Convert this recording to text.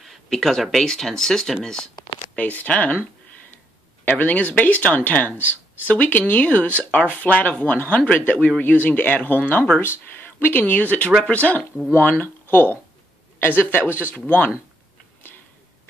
Because our base 10 system is base 10, everything is based on tens. So we can use our flat of 100 that we were using to add whole numbers, we can use it to represent one whole, as if that was just one.